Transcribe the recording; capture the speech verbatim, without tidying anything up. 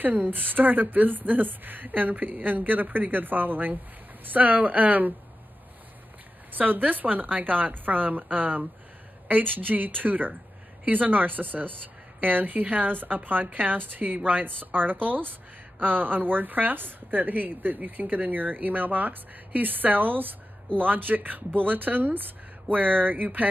Can start a business and, and get a pretty good following. So, um, so this one I got from, um, H G Tudor. He's a narcissist, and he has a podcast. He writes articles, uh, on WordPress that he that you can get in your email box. He sells logic bulletins where you pay.